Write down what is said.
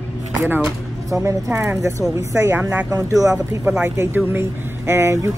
You know, so many times that's what we say. I'm not going to do other people like they do me. And you